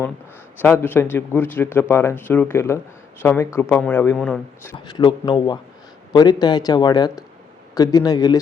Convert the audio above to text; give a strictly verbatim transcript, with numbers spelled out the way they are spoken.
सात दिवसांची गुरुचरित्र पारायण सुरू केलं, स्वामी कृपा मिळावी म्हणून. श्लोक नववा. परितयाच्या वाड्यात कधी न गेले.